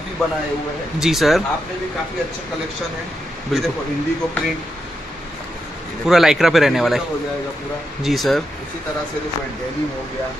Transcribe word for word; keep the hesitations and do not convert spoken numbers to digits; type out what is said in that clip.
भी बनाए हुए हैं। जी सर। आपने भी काफी अच्छा कलेक्शन है। बिल्कुल। देखो इंडिगो प्रिंट पूरा लाइक्रा पे रहने वाला है। हो जाएगा पूरा। जी सर। उसी तरह से देखो डेनिम हो गया।